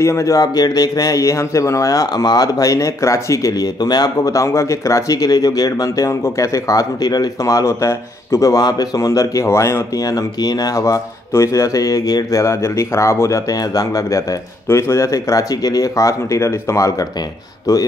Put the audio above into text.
Video में जो आप गेट देख रहे हैं ये हमसे बनवाया अमाद भाई ने कराची के लिए। तो मैं आपको बताऊंगा कि कराची के लिए जो गेट बनते हैं उनको कैसे ख़ास मटेरियल इस्तेमाल होता है, क्योंकि वहाँ पे समुंदर की हवाएं होती हैं, नमकीन है हवा, तो इस वजह से ये गेट ज़्यादा जल्दी ख़राब हो जाते हैं, जंग लग जाता है। तो इस वजह से कराची के लिए ख़ास मटेरियल इस्तेमाल करते हैं। तो।